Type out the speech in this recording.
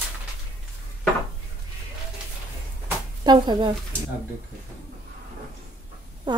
Tamo khaiba? Update khai.